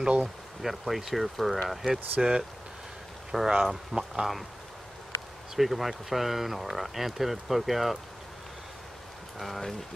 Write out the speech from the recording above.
You got a place here for a headset, for a speaker microphone or an antenna to poke out.